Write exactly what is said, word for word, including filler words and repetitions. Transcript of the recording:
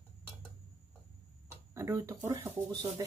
Hadhowta quruxa kugu soo.